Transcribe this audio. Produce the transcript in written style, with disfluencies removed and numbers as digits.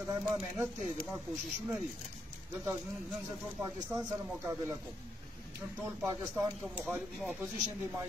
دا ما محنت دی، زما کوششونه دي. دلته نن زه ټول پاکستان سره مقابله کوم. نن ټول پاکستان کې مخالف اپوزیشن دی ما.